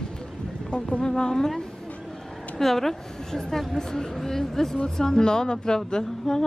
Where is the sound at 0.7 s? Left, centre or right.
Left.